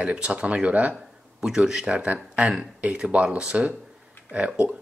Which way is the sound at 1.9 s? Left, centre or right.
Right.